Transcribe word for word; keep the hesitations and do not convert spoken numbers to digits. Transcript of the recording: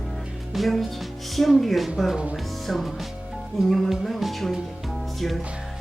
Я ведь семь лет боролась сама и не могла ничего сделать.